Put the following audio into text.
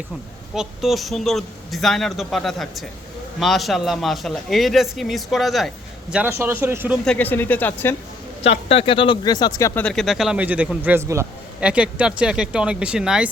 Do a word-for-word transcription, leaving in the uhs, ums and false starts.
দেখুন কত সুন্দর ডিজাইনার দোপাট্টা থাকছে, মাশাআল্লাহ মাশাআল্লাহ। এই ড্রেস কি মিস করা যায়? যারা সরাসরি শোরুম থেকে এসে নিতে চাচ্ছেন, চারটা ক্যাটালগ ড্রেস আজকে আপনাদেরকে দেখালাম। এই যে দেখুন ড্রেসগুলো এক একটার চেয়ে এক একটা অনেক বেশি নাইস।